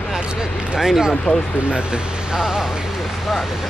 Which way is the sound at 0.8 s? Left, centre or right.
Centre.